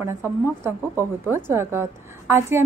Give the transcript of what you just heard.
ଆପଣ ସମସ୍ତଙ୍କୁ ବହୁତ ବହୁତ ସ୍ୱାଗତ। ଆଜି ଆମେ